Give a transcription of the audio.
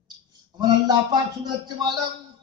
আমার আল্লাহ পাক শোনাচ্ছে, বলেন।